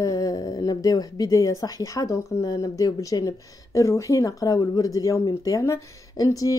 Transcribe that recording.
نبداوه بداية صحيحه، donc نبداو بالجانب الروحي، نقراو الورد اليومي نتاعنا. انت.